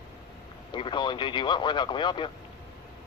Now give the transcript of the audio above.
Thank you for calling JG Wentworth. How can we help you?